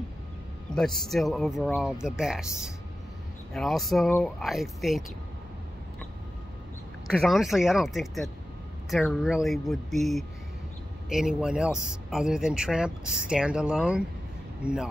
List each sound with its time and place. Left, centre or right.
0.7 s speech: centre
7.1 s speech: centre